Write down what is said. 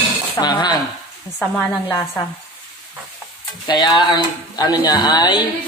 Manghang. Ang sama ng lasa. Kaya ang ano niya ay